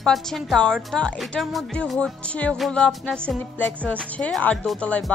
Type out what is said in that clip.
পাচ্ছেন টাওয়ারটা, এটার মধ্যে হলো আপনার সিনেপ্লেক্স আসছে আর দোতলায়।